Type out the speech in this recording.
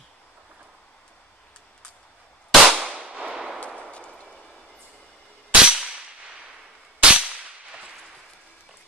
(no speech)